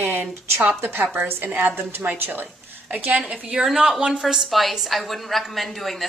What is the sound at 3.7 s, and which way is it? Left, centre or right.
A woman's voice, centre.